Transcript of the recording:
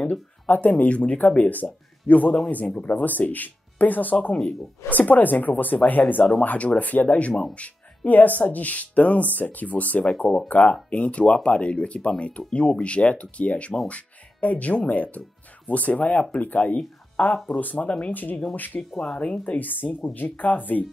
Até mesmo de cabeça. E eu vou dar um exemplo para vocês. Pensa só comigo. Se, por exemplo, você vai realizar uma radiografia das mãos, e essa distância que você vai colocar entre o aparelho, o equipamento e o objeto, que é as mãos, é de 1 metro. Você vai aplicar aí aproximadamente, digamos que 45 de kV.